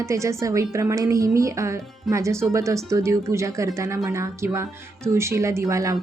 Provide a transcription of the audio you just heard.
त्याच्या सवयीप्रमाणे नेहमी माझ्यासोबत असतो, देवपूजा करताना म्हणा किंवा तुळशीला दिवा.